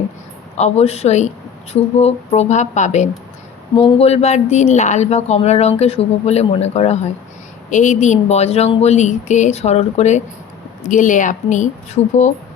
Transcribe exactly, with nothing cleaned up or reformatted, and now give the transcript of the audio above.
অবশ্যই শুভ প্রভাব পাবেন। মঙ্গলবার দিন লাল বা কমলা রঙকে শুভ বলে মনে করা হয়। এই দিন বজরংবলীকে স্মরণ করে গেলে আপনি শুভ।